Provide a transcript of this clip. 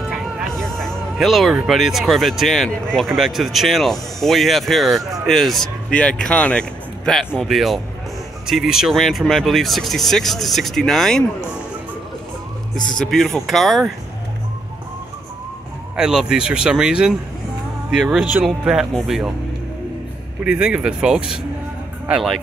Hello everybody, it's Corvette Dan. Welcome back to the channel. What we have here is the iconic Batmobile. TV show ran from, I believe, 66 to 69. This is a beautiful car. I love these for some reason. The original Batmobile. What do you think of it, folks? I like